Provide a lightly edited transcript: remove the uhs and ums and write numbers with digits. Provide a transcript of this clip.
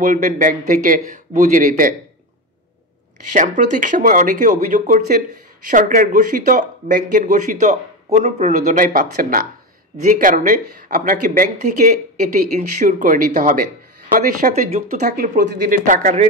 বলবেন ব্যাংক থেকে বুঝে নিতে। সাম্প্রতিক সময় অনেকে অভিযোগ করছেন সরকার ঘোষিত, ব্যাংকের ঘোষিত কোনো প্রণোদনাই পাচ্ছেন না, যে কারণে আপনাকে ব্যাংক থেকে এটি ইনশিওর করে নিতে হবে। আমাদের সাথে যুক্ত থাকলে প্রতিদিনের টাকার রেট।